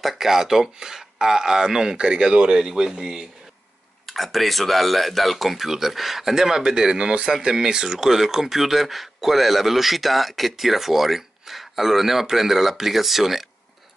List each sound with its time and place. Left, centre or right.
0.0 s speech: centre; by 2.7 s right
3.0 s speech: centre
4.0 s speech: centre